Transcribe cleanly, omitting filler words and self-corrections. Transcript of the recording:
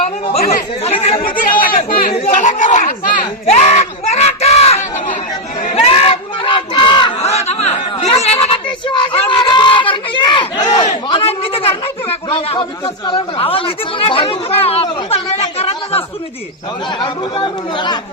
एक मराठा, एक मराठा, छत्रपती शिवाजी महाराज की! निधी करणार. गावचा विकास करा ना. अहो, निधी कुणा करायचाच असतो निधी.